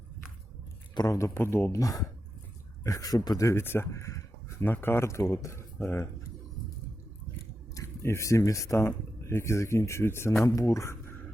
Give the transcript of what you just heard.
Правдоподобно. Якщо подивитися на карту, от, і всі міста, які закінчуються на бург.